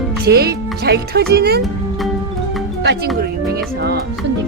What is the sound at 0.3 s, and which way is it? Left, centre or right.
Speech, right.